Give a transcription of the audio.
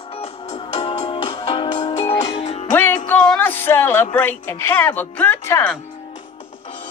We're gonna celebrate and have a good time.